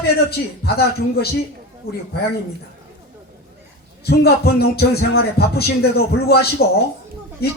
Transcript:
차별 없이 받아준 것이 우리 고향입니다. 숨가쁜 농촌 생활에 바쁘신데도 불구하시고.